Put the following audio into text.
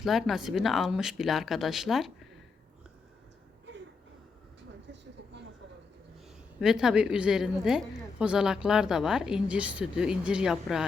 Nasibini almış bile arkadaşlar. Ve tabi üzerinde kozalaklar da var. İncir sütü, incir yaprağı.